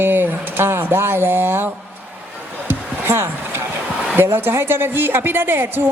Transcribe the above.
ได้แล้ว ค่ะ เดี๋ยวเราจะให้เจ้าหน้าที่อ่ะพี่ณเดชน์ชู